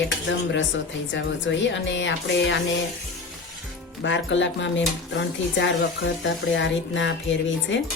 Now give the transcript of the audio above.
એકદમ રસો થઈ જવો જોઈએ. અને આપણે આને 12 કલાકમાં મેં 3થી 4 વખત આપણે આ રીતના ફેરવી છે.